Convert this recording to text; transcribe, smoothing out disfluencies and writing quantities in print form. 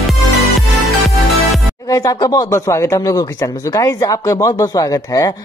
Guys आपका बहुत बहुत स्वागत है हम लोगों के चैनल में। गाइस आपका बहुत बहुत स्वागत है।